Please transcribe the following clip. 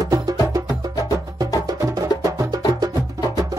(no speech)